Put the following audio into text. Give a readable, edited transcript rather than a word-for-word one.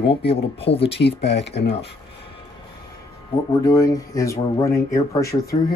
You won't be able to pull the teeth back enough. What we're doing is we're running air pressure through here.